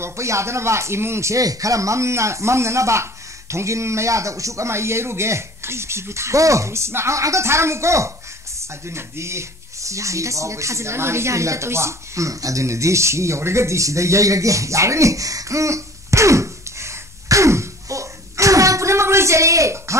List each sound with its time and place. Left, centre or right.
0.0 s a man's voice: right
1.4 s a man's voice: right